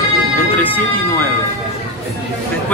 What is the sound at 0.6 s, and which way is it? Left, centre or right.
Speech, centre.